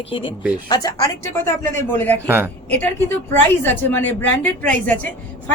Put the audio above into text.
দেখিয়ে দিন। বেশ। আচ্ছা, আরেকটা কথা আপনাদের বলে রাখি, এটার কিন্তু প্রাইস আছে, মানে ব্র্যান্ডেড প্রাইস আছে।